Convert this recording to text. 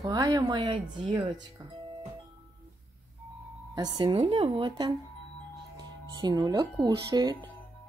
Какая моя девочка. А сынуля вот он. Сынуля кушает.